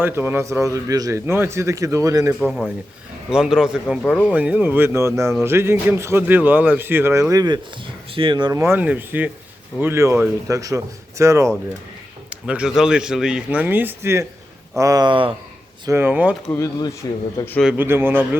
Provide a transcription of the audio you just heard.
То вона зразу біжить. Ну, а ці такі доволі непогані. Ландрасиком паровані, ну, видно, одне воно жиденьким сходило, але всі грайливі, всі нормальні, всі гуляють. Так що це радує. Так що залишили їх на місці, а свиноматку відлучили. Так що і будемо наблюдати.